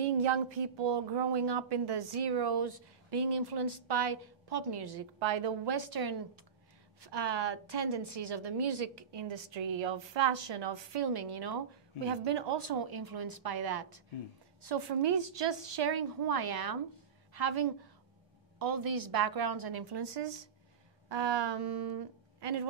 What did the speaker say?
Being young people, growing up in the zeros, being influenced by pop music, by the Western tendencies of the music industry, of fashion, of filming, you know. We have been also influenced by that. So for me, it's just sharing who I am, having all these backgrounds and influences. And it